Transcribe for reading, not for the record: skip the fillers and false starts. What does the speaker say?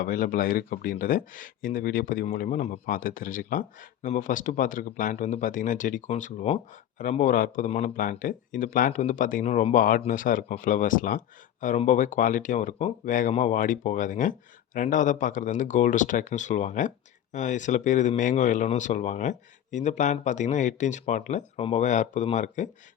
அவைலபிளாக இருக்குது அப்படின்றத இந்த வீடியோ பதிவு மூலிமா நம்ம பார்த்து தெரிஞ்சுக்கலாம். நம்ம ஃபஸ்ட்டு பார்த்துருக்க பிளான்ட் வந்து பார்த்திங்கன்னா ஜெடிகோன்னு சொல்லுவோம். ரொம்ப ஒரு அற்புதமான பிளான்ட்டு. இந்த பிளான்ட் வந்து பார்த்திங்கன்னா ரொம்ப ஹார்ட்னஸாக இருக்கும். ஃப்ளவர்ஸ்லாம் ரொம்பவே குவாலிட்டியாகவும் இருக்கும். வேகமாக வாடி போகாதுங்க. ரெண்டாவதாக பார்க்குறது வந்து கோல்டு ஸ்ட்ரைக்குன்னு சொல்லுவாங்க. சில பேர் இது மேங்கோ எல்லோன்னு சொல்லுவாங்க. இந்த பிளான்ட் பார்த்திங்கன்னா 8 இன்ச் பாட்டில் ரொம்பவே அற்புதமாக இருக்குது.